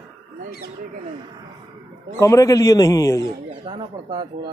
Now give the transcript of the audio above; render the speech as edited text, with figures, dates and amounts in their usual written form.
नहीं, कमरे के नहीं, कमरे के लिए नहीं है ये हटाना पड़ता है थोड़ा।